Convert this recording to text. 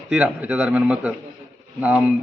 3,000च्या दरम्यान मतं नाम.